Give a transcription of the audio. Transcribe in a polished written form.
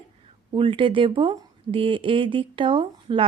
উল্টে দেব, দিয়ে এই দিকটাও লাল।